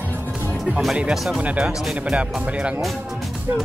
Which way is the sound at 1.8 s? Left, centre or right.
Centre.